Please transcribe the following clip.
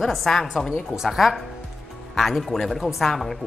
Rất là sang so với những củ sạc khác. À nhưng củ này vẫn không sang bằng cái củ.